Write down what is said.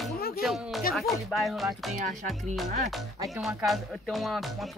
Tem aquele bairro lá que tem a chacrinha lá, aí tem uma casa, tem uma.